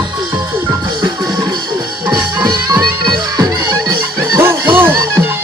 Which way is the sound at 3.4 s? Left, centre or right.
Right.